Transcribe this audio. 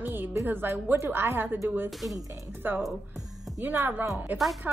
Me, because like, what do I have to do with anything? So you're not wrong. If I